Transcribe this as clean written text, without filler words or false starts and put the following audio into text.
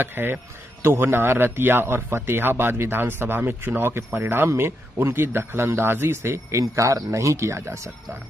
है। तोहना, रतिया और फतेहाबाद विधानसभा में चुनाव के परिणाम में उनकी दखलंदाजी से इनकार नहीं किया जा सकता।